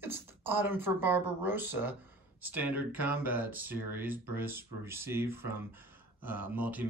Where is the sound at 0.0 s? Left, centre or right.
Centre.